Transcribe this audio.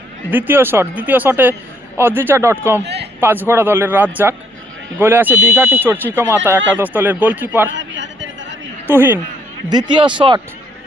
দ্বিতীয় শটে অদ্রিজা.com পাঁচঘোড়া দলের রাজ্জাক। গোলে আছে বিঘাটি চর্চিকা মাতা একাদশ দলের গোলকিপার তুহিন। দ্বিতীয় শট।